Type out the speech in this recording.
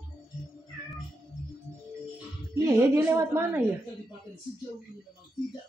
Iya ya, dia lewat mana ya? Kadipaten sejauh ini memang tidak.